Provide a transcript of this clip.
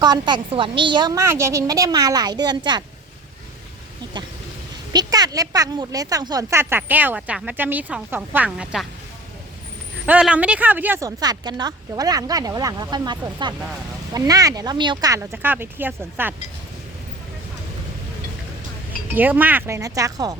กรณ์แต่งสวนมีเยอะมากยายพินไม่ได้มาหลายเดือนจัด นี่จ้ะ พิกัดเลยปักหมุดเลยสั่งสวนสัตว์จากแก้วอะจ้ะมันจะมีสองฝั่งอะจ้ะ เออเราไม่ได้เข้าไปเที่ยวสวนสัตว์กันเนาะเดี๋ยววันหลังก่อนเดี๋ยววันหลังเราค่อยมาสวนสัตว์ วันหน้าเดี๋ยวเรามีโอกาสเราจะเข้าไปเที่ยวสวนสัตว์ เยอะมากเลยนะจ๊ะของ